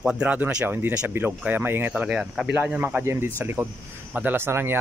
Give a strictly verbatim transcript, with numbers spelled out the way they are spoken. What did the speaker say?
Kwadrado na siya, hindi na siya bilog. Kaya maingay talaga yan. Kabilaan yan mga ka-G M dito sa likod. Madalas na nangyari.